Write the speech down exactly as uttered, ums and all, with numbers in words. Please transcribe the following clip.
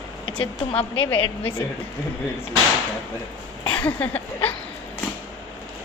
अच्छा, तुम अपने बेड में से। बेड बेड से।